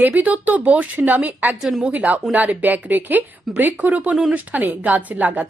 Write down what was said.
দেবীদত্ত বোস নামে একজন মহিলা উনার ব্যাগ রেখে বৃক্ষরোপণ অনুষ্ঠানে গাছ লাগাচ্ছেন।